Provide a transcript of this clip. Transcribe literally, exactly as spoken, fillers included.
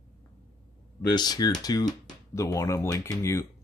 This here too, the one I'm linking you.